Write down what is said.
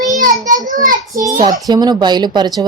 సత్యమును బయలుపరచ.